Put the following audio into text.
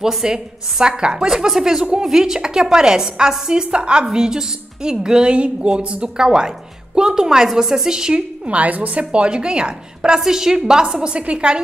Você sacar. Depois que você fez o convite, aqui aparece: assista a vídeos e ganhe golds do Kwai. Quanto mais você assistir, mais você pode ganhar. Para assistir, basta você clicar em